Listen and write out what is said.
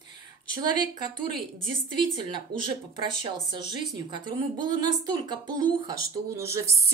Человек, который действительно уже попрощался с жизнью, которому было настолько плохо, что он уже все.